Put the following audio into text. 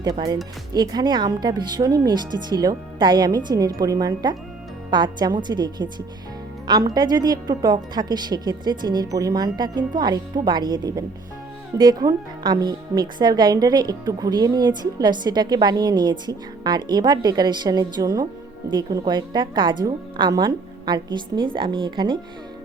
পারেন। এখানে আমটা ভীষণই মিষ্টি ছিল, তাই আমি চিনির পরিমাণটা 5 চামচই রেখেছি। আমটা যদি একটু টক থাকে সেক্ষেত্রে চিনির পরিমাণটা কিন্তু আরেকটু বাড়িয়ে দেবেন। দেখুন, আমি মিক্সার গ্রাইন্ডারে একটু ঘুরিয়ে নিয়েছি, লস্যিটাকে বানিয়ে নিয়েছি। আর এবার ডেকোরেশনের জন্য দেখুন কয়েকটা কাজু, আমান আর কিশমিশ আমি এখানে